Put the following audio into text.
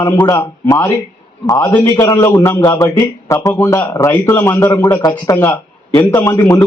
మనం కూడా మారి ఆధునీకరణలో ఉన్నాం కాబట్టి తప్పకుండా రైతులమందరం కూడా ఖచ్చితంగా ఎంతమంది ముందు.